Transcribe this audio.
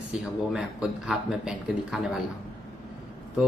है वो मैं आपको हाथ में पहन के दिखाने वाला हूँ। तो।